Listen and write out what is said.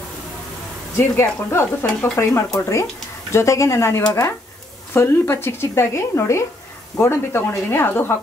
ಜೀರಿಗೆ ಹಾಕ್ಕೊಂಡು ಅದು ಸ್ವಲ್ಪ ಫ್ರೈ ಮಾಡ್ಕೊಳ್ರಿ. ಜೊತೆಗೆ ನಾನಿವಾಗ ಸ್ವಲ್ಪ ಚಿಕ್ಕ ಚಿಕ್ಕದಾಗಿ ನೋಡಿ ಗೋಡಂಬಿ ತೊಗೊಂಡಿದ್ದೀನಿ, ಅದು.